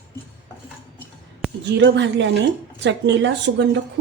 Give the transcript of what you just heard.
जिरं भाजल्याने चटणीला सुगंध खूप.